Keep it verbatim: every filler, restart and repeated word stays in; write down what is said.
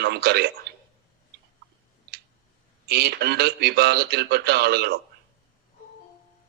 നമുക്കറിയാം. ഈ രണ്ട് വിഭാഗത്തിൽപ്പെട്ട ആളുകളും.